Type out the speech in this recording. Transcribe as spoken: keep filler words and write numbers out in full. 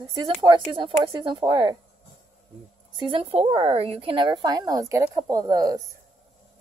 Season four, season four, season four. Season four. You can never find those. Get a couple of those.